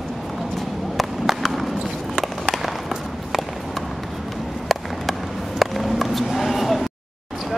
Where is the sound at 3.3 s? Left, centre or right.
Centre.